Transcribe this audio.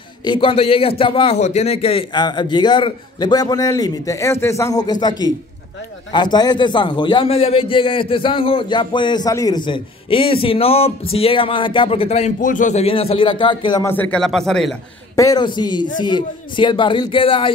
Y cuando llegue hasta abajo, tiene que llegar, les voy a poner el límite, este zanjo que está aquí, hasta este zanjo. Ya media vez llega este zanjo, ya puede salirse. Y si no, si llega más acá porque trae impulso, se viene a salir acá, queda más cerca de la pasarela. Pero si el barril queda ahí.